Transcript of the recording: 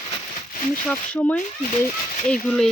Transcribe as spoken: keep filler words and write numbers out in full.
আমি সব সময় এইগুলোই।